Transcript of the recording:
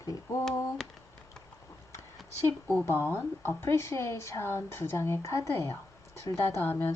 그리고 15번 Appreciation 두 장의 카드예요. 둘 다 더하면.